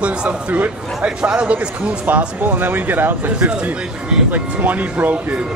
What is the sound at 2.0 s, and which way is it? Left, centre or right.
Speech, right.